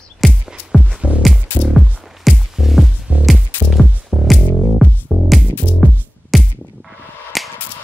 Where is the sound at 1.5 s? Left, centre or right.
Left.